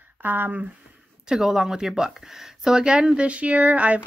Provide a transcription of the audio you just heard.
to go along with your book. So again, this year I've